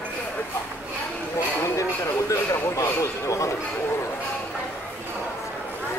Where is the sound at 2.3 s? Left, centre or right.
Left.